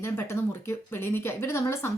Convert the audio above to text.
പെട്ടെന്ന് മുറിക്ക് വെളിയിൽ നിൽക്കുക. ഇവര് നമ്മളെ.